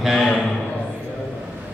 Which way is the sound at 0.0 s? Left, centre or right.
Centre.